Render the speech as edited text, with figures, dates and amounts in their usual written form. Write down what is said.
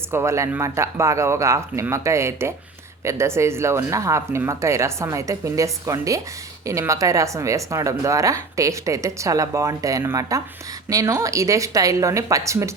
చేసుకోవాలన్నమాట. బాగా ఒక హాఫ్ నిమ్మకాయ అయితే పెద్ద సైజులో ఉన్న హాఫ్ నిమ్మకాయ రసం అయితే పిండేసుకోండి. ఈ నిమ్మకాయ రసం వేసుకోవడం ద్వారా టేస్ట్ అయితే చాలా బాగుంటాయి అన్నమాట. నేను ఇదే స్టైల్లోనే పచ్చిమిర్చి.